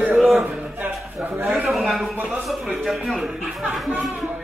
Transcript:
Ini udah mengandung Photoshop lo chatnya lo.